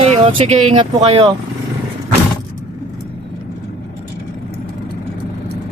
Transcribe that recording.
O sige, ingat po kayo.